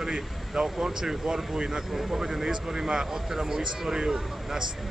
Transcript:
Da okončaju borbu i nakon pobede na izborima oteramo u istoriju nas.